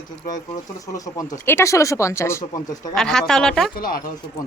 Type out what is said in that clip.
Price পড়ে হচ্ছে 1650। এটা 1650। 1650 টাকা। আর হাতাওয়ালাটা? হচ্ছে 1850।